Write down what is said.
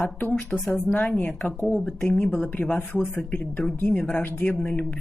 О том, что сознание какого бы то ни было превосходства перед другими враждебно любви.